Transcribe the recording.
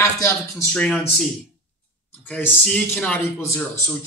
Have to have a constraint on C. Okay, C cannot equal 0. So we